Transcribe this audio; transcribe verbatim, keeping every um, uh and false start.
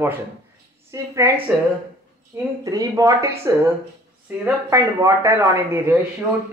Motion. See friends, in three bottles, syrup and water are in the ratio.